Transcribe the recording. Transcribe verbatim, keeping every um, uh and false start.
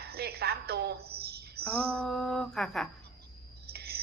เลขสามตัว อ๋อค่ะค่ะ